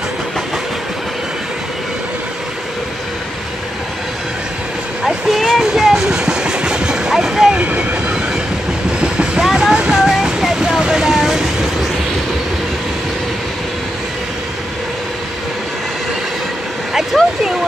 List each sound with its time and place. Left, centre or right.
5.0 s vehicle: centre
7.5 s train: right
9.0 s vehicle: centre
16.9 s vehicle: centre